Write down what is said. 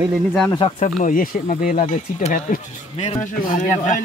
अहिले नि जान सक्छ म यसैमा बेला छिटो खाएको। मेरो।